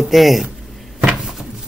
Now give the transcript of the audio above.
て。